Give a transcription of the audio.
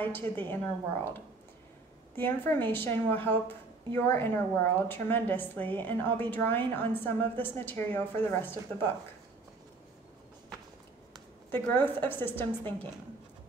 To the inner world. The information will help your inner world tremendously, and I'll be drawing on some of this material for the rest of the book. The growth of systems thinking.